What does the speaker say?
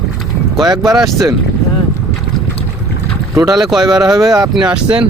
কয়েকবার আসছেন? টোটালে কয়বার হবে আপনি আসছেন?